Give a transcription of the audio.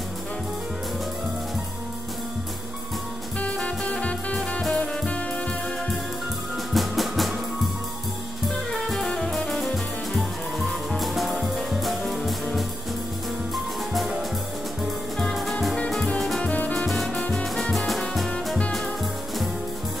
(no speech)